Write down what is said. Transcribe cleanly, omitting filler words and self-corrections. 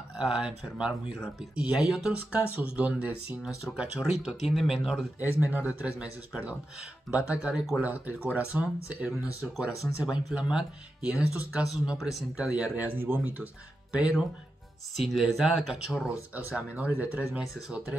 A enfermar muy rápido. Y hay otros casos donde si nuestro cachorrito es menor de 3 meses, perdón, va a atacar el corazón, nuestro corazón se va a inflamar y en estos casos no presenta diarreas ni vómitos, pero si les da a cachorros, o sea, menores de 3 meses o 3